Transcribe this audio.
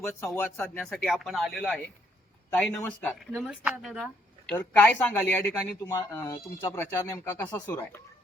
सोबत संवाद साधण्यासाठी आपण आलेलो आहे. ताई, नमस्कार. नमस्कार दादा. तर काय सांगाल, या ठिकाणी तुमचा प्रचार नेमका कसा सुरू आहे?